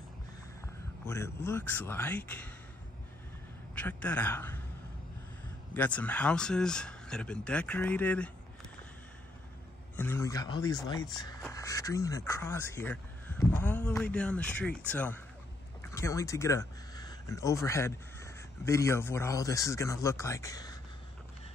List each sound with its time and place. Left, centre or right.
1.0 s speech: centre
3.7 s speech: centre
5.8 s speech: centre
9.9 s speech: centre